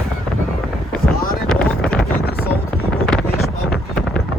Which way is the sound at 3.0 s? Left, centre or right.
Centre.